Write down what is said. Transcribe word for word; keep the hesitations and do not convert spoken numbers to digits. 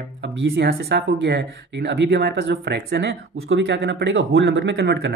अब बीस यहाँ से साफ हो गया है, लेकिन अभी भी हमारे पास जो फ्रैक्शन है उसको भी क्या करना पड़ेगा, होल नंबर में कन्वर्ट करना।